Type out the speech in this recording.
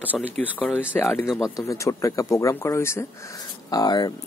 Ultrasonic use করা হয়েছে, আরডুইনোর মাধ্যমে ছোট্ট একটা প্রোগ্রাম করা হয়েছে। আর